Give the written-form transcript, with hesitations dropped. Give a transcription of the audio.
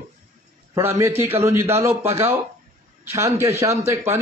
थोड़ा मेथी कलौंजी डालो, पकाओ, छान के शाम तक पानी।